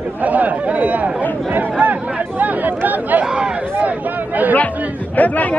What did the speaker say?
Black.